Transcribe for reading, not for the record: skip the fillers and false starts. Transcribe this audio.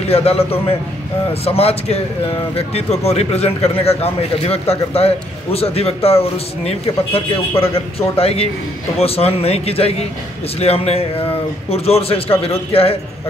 अदालतों में समाज के व्यक्तित्व को रिप्रेजेंट करने का काम एक अधिवक्ता करता है। उस अधिवक्ता और उस नींव के पत्थर के ऊपर अगर चोट आएगी तो वो सहन नहीं की जाएगी। इसलिए हमने पुरजोर से इसका विरोध किया है।